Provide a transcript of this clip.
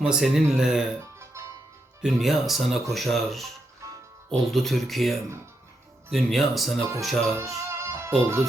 Seninle dünya sana koşar oldu Türkiye'm. Dünya sana koşar oldu.